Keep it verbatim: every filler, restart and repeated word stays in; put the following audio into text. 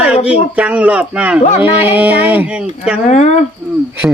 ยิ่งจังรอบหน้า รอบหน้าแห่งใจ แห่งจัง อืม